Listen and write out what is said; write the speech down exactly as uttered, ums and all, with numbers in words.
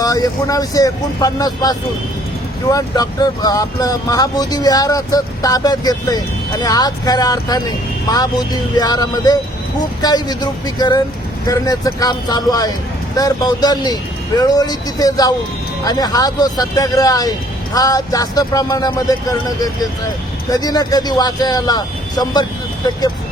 एकोणावीसशे एकोणपन्नास पासून किंवा डॉक्टर आपलं महाबोधी विहाराचं ताब्यात घेतलंय आणि आज खऱ्या अर्थाने महाबोधी विहारामध्ये खूप काही विद्रुपीकरण करण्याचं काम चालू आहे. तर बौद्धांनी वेळोवेळी तिथे जाऊन आणि हा जो सत्याग्रह आहे हा जास्त प्रमाणामध्ये करणं गरजेचं आहे. कधी ना कधी वाचा याला शंभर टक्के.